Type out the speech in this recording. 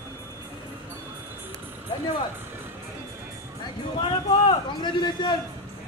धन्यवाद. Thank you. Congratulation.